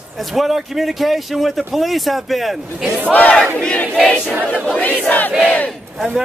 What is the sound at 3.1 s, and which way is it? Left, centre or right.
Battle cry, left.